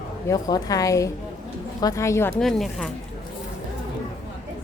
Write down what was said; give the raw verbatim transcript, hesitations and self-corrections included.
เดี๋ยวขอทาย ขอทายยอดเงินเนี่ยค่ะ